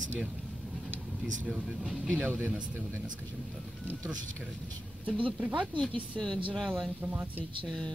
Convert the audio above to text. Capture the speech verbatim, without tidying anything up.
Після, після оди- біля одинадцятої години, скажімо так. Ну, трошечки раніше. Це були приватні якісь е, джерела інформації чи